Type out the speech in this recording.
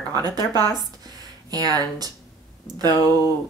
Not at their best. And though